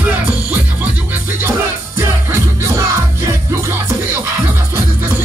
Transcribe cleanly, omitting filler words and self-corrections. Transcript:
Whenever you empty your and grip your you got skill. Your best friend is the